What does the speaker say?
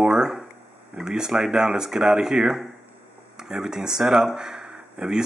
If you slide down, let's get out of here. Everything's set up. If you